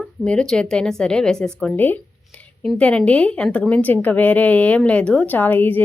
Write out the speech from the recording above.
మీరు చేత్తో అయినా సరే వేసేసుకోండి. ఇంతేనండి, అంతకు మించి ఇంకా వేరే ఏం లేదు, చాలా ఈజీ.